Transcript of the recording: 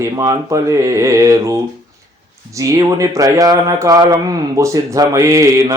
మాన్పలేరు. జీవుని ప్రయాణ కాలంబు సిద్ధమైన.